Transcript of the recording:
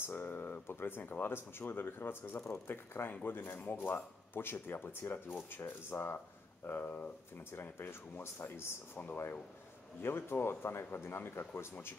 Potpredsjednika vlade smo čuli da bi Hrvatska zapravo tek krajem godine mogla početi aplicirati uopće za financiranje Pelješkog mosta iz fondova EU. Je li to ta nekakva dinamika koju smo očekivali?